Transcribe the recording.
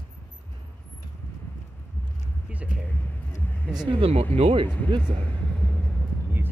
He's a character. Listen to the noise. What is that?